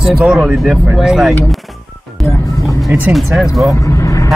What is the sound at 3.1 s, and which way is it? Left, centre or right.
Speech, centre.